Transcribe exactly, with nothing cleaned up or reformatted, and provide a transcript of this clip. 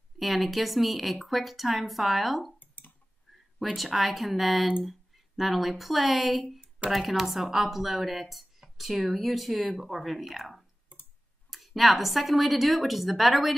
And it gives me a QuickTime file, which I can then not only play, but I can also upload it to YouTube or Vimeo. Now, the second way to do it, which is the better way to